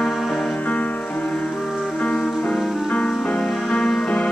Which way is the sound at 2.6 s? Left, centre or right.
Centre.